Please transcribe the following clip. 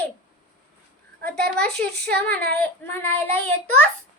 अथर्व शीर्ष म्हणायला येतोस?